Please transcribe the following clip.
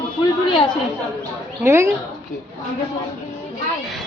ফুলটুলি আছে। নেবে কি?